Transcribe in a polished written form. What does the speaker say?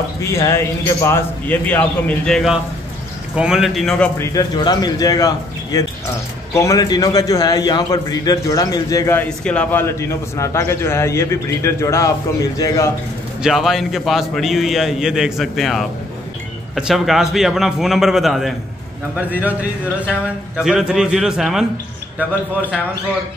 भी है इनके पास, ये भी आपको मिल जाएगा। कॉमन लटीनो का ब्रीडर जोड़ा मिल जाएगा। ये कॉमन लटीनो का जो है यहाँ पर ब्रीडर जोड़ा मिल जाएगा। इसके अलावा लटीनो पसनाटा का जो है ये भी ब्रीडर जोड़ा आपको मिल जाएगा। जावा इनके पास पड़ी हुई है, ये देख सकते हैं आप। अच्छा विकास भी अपना फ़ोन नंबर बता दें। नंबर 0307 0307 4474।